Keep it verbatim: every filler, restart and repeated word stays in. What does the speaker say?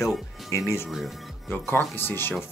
In Israel. Your carcasses shall